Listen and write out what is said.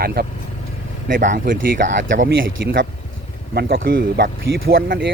านครับ ในบางพื้นที่ก็อาจจะบ่มีให้กินครับ มันก็คือบักผีพวนนั่นเอง